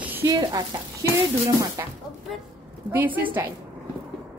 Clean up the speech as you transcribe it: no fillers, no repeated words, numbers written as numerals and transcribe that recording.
शेर आटा, शेर डुरम आटा, देसी स्टाइल।